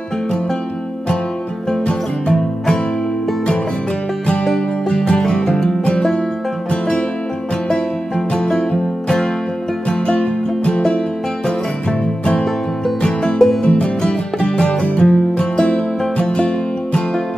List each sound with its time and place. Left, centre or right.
1.9 s music: centre
4.8 s music: left
6.7 s music: left
8.3 s music: centre
9.8 s music: left
13.0 s music: left